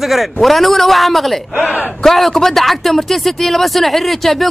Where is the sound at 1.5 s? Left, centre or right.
Right.